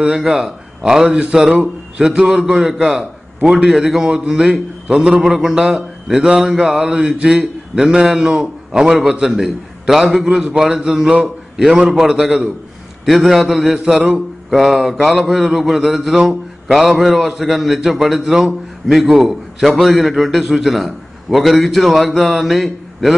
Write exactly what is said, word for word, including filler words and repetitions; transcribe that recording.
విధంగా ఆలోచిస్తారు. శత్రువర్గం యొక్క పోటీ అధికమవుతుంది. తొందరపడకుండా నిదానంగా ఆలోచించి నిర్ణయాలను అమలుపరచండి. ట్రాఫిక్ రూల్స్ పాటించడంలో ఏమరపాటు తగదు. తీర్థయాత్రలు చేస్తారు. కాలభైరవ రూపుని ధరించడం, కాలభైరవ అష్టకాన్ని నిత్యం పఠించడం మీకు చెప్పదగినటువంటి సూచన. ఒకరికిచ్చిన వాగ్దానాన్ని నిల